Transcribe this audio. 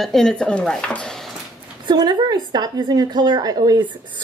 In its own right. So whenever I stop using a color, I always